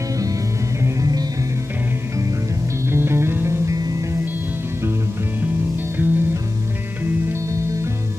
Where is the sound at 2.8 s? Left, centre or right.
Right.